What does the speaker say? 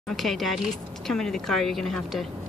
Okay, Dad, he's coming to the car. You're going to have to.